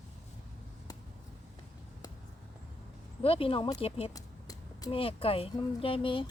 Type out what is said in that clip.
เด้อพี่น้องมาเก็บเห็ด แม่ไก่น้ำยายเม